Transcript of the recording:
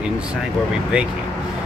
Inside where we baking.